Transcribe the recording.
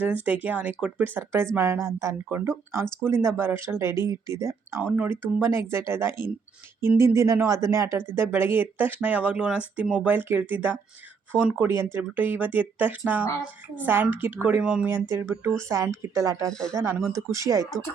Children's ಡೇಗೆ ಅವನಿಗೆ ಕೊಟ್ಬಿಟ್ಟು ಸರ್ಪ್ರೈಸ್ ಮಾಡೋಣ ಅಂತ ಅಂದ್ಕೊಂಡು ಅವ್ನು ಸ್ಕೂಲಿಂದ ಬರೋಷ್ಟ್ರಲ್ಲಿ ರೆಡಿ ಇಟ್ಟಿದ್ದೆ. ಅವ್ನು ನೋಡಿ ತುಂಬಾ ಎಕ್ಸೈಟ್ ಆದ. ಹಿಂದಿನ ದಿನವೂ ಅದನ್ನೇ ಆಟಾಡ್ತಿದ್ದ. ಬೆಳಗ್ಗೆ ಎದ್ದ ತಕ್ಷಣ ಯಾವಾಗಲೂ ಒಂದೊಂದ್ಸತಿ ಮೊಬೈಲ್ ಕೇಳ್ತಿದ್ದ, ಫೋನ್ ಕೊಡಿ ಅಂತೇಳ್ಬಿಟ್ಟು. ಇವತ್ತು ಎದ್ದ ತಕ್ಷಣ ಸ್ಯಾಂಡ್ ಕಿಟ್ ಕೊಡಿ ಮಮ್ಮಿ ಅಂತೇಳ್ಬಿಟ್ಟು ಸ್ಯಾಂಡ್ ಕಿಟ್ಟಲ್ಲಿ ಆಟ ಆಡ್ತಾಯಿದ್ದ. ನನಗಂತೂ ಖುಷಿ ಆಯಿತು.